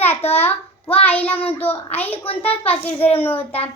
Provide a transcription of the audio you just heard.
जातो व आईला म्हणतो, आई, कोणताच पाकिट गरम नव्हता.